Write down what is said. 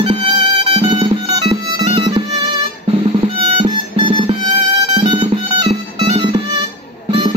(no speech)